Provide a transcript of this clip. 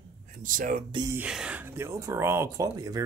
And so the overall quality of